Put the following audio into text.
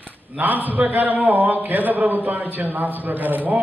Norms ప్రకారము, కేంద్ర ప్రభుత్వం ఇచ్చిన నామ్స్ ప్రకారము.